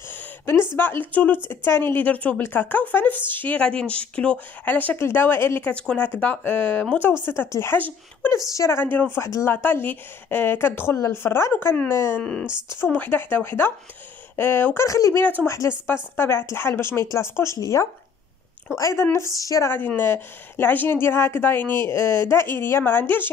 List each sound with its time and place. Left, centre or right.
0.1 s speech: left
5.7 s speech: centre
7.2 s speech: left
8.2 s speech: left
8.5 s speech: left
9.2 s speech: left
9.5 s speech: left
12.2 s speech: centre
12.6 s speech: left
14.9 s speech: left
20.0 s speech: left